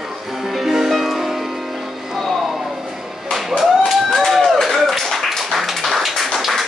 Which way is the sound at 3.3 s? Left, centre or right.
Centre.